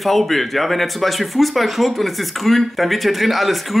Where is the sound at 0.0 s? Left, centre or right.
Centre.